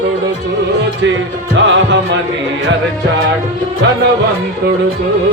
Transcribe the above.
చూచి దాహమని అరిచాడు, ధనవంతుడు.